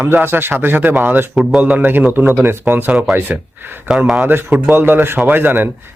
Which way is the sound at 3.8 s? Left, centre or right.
Centre.